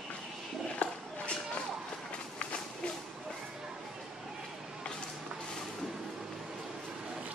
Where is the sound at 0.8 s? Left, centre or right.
Left.